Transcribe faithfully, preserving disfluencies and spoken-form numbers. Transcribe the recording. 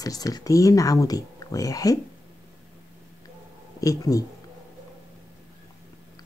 سلسلتين عمودين، واحد اتنين.